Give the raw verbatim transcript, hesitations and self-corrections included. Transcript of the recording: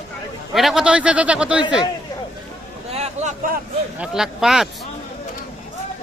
এটা কত হয়েছে চাচা, কত হয়েছে? এক লাখ পাঁচ।